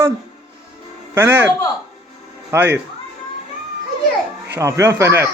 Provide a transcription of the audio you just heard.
Fener. Hayır. Hayır. Şampiyon Fener.